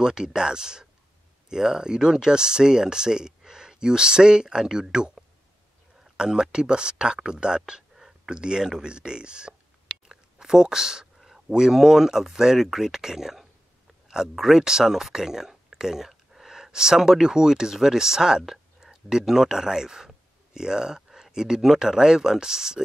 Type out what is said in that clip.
What he does. Yeah, you don't just say and say. You say and you do. And Matiba stuck to that to the end of his days. Folks, we mourn a very great Kenyan, a great son of Kenya. Somebody who, it is very sad, did not arrive. Yeah, he did not arrive, and